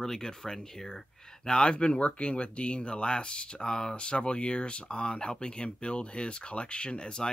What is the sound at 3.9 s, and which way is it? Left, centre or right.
Speech, left.